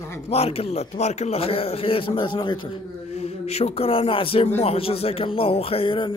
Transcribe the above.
Tbarek Allah, tbarek Allah x aytmatneɣ. Cukran a Ɛzi Muḥ, جزاك الله خيرا.